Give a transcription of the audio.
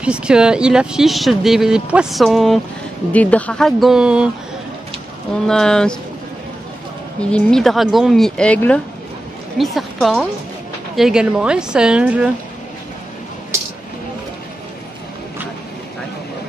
Puisqu'il affiche des poissons, des dragons. Il est mi-dragon, mi-aigle, mi-serpent. Il y a également un singe.